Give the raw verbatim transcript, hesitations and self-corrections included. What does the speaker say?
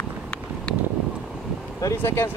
thirty seconds.